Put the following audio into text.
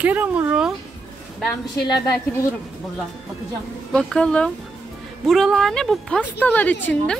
Şeker hamuru. Ben bir şeyler belki bulurum buradan. Bakacağım. Bakalım. Buralar ne? Bu pastalar için değil